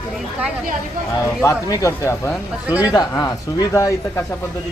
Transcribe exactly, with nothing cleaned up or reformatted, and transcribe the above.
काय करता? अं, बातमी करतोय आपण. सुविधा, हां, सुविधा इथं कशा पद्धती.